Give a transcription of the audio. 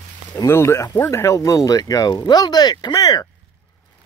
And Little Dick, where the hell did Little Dick go? Little Dick, come here!